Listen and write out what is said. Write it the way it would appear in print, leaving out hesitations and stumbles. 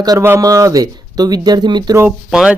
કરવામાં આવે તો વિદ્યાર્થી મિત્રો, 5.